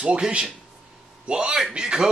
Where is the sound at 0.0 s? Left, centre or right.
Right.